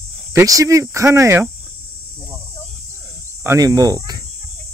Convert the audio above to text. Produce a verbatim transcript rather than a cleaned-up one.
백십이 하나예요? 아니, 뭐.